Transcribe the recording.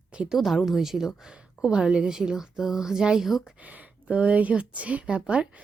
খেতেও দারুণ হয়েছিল, খুব ভালো লেগেছিলো। তো যাই হোক, তো এই হচ্ছে ব্যাপার।